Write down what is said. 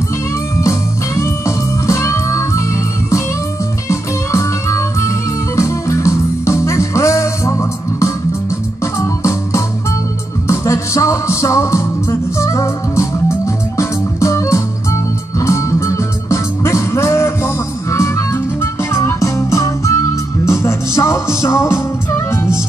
Big red woman, that short, short miniskirt. Big red woman, that short, short miniskirt.